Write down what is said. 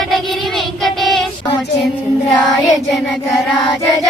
Venkatagiri Venkatesha చంద్రాయ జనకరాజ.